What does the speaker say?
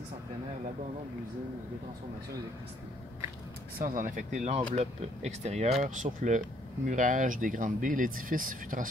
Entraînèrent l'abandon de l'usine de transformation d'électricité. Sans en affecter l'enveloppe extérieure, sauf le murage des grandes baies, l'édifice fut